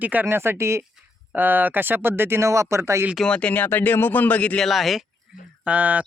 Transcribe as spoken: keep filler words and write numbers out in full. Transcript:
ती करण्यासाठी अ, कशा पद्धतीनं वापरता येईल किंवा त्यांनी आता डेमो पण बघितलेला आहे. अ,